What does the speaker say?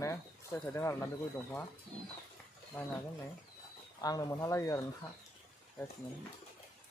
फिथाइ थाइदों आरोना बे गय दंफाङा, नायनो हागोन नै आंनो मोनहालायो आरोना गाइसमोन।